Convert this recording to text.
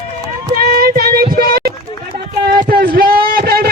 And it's going. Catch is dropped.